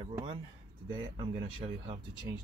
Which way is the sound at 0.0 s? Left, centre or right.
Right.